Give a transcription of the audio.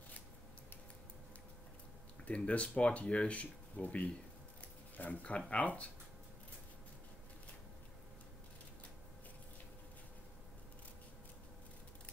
Then this part here will be cut out.